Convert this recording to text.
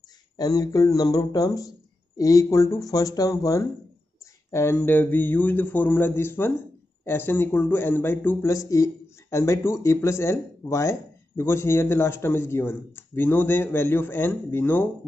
N equal to number of terms, a equal to first term 1, and we use the formula this one, Sn equal to n by 2 plus a, n by 2 a plus l. Why? Because here the last term is given. We know the value of n, we know.